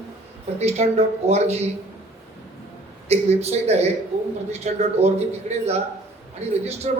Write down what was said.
Pratishthan.org एक website आहे, ompratishthan.org, तिकडे जा आणि रजिस्टर.